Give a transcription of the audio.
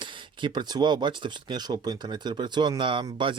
Який працював, бачите, все-таки знайшов по інтернеті, працював на базі.